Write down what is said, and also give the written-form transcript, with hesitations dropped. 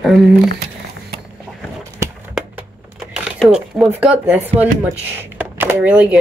So we've got this one, which is a really good.